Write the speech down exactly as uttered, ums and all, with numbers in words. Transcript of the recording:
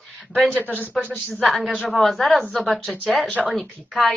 Będzie to, że społeczność się zaangażowała. Zaraz zobaczycie, że oni klikają.